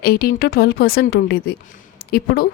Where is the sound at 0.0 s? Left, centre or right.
Left.